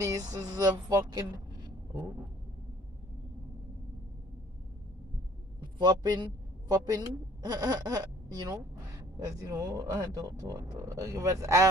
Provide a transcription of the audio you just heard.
This is a fucking fupping, you know, as you know, I don't want to, but.